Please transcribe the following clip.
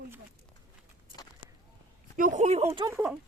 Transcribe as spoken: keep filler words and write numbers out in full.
요 곰이 방금 점프.